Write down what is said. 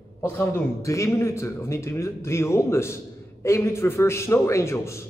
Wat gaan we doen? 3 minuten, of niet 3 minuten, 3 rondes. 1 minuut reverse snow angels.